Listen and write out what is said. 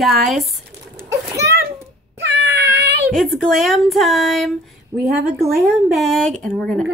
Guys, it's glam time! It's glam time! We have a glam bag and we're gonna